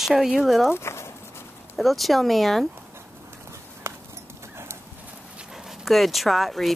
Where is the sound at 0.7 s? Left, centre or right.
Left.